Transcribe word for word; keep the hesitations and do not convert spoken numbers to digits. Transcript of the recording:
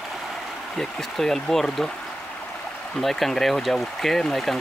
Y aquí estoy al bordo. No hay cangrejos, ya busqué, no hay cangrejos.